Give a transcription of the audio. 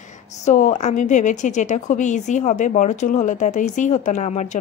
So আমি ভেবেছি যে এটা খুবই ইজি হবে, বড় চুল হলে তো এত ইজি হতো না আমার জন্য।